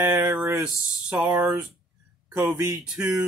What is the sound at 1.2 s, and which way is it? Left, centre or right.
Speech, right.